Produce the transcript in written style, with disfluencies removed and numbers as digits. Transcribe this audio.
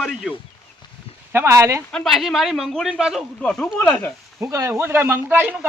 મરી ગયો. શેમાં આયા લે? અને પાછી મારી મંગોળીને પાછું દોઢું બોલે છે. હું કહે, હું જ કહે, મંગુકાજીનું.